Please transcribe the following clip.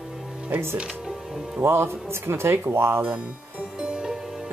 Exit. Well, if it's gonna take a while, then.